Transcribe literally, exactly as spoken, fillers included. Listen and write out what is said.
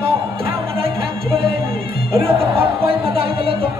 ខៅម្ដាយខាងឆ្វេង រឿងតំបន់វៃម្ដាយទៅលើ។